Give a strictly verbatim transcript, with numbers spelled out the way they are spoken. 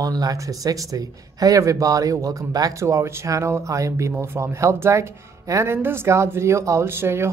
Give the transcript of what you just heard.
OnLife three sixty. Hey everybody, welcome back to our channel. I am Bimal from HelpDeck, and in this guide video I will show you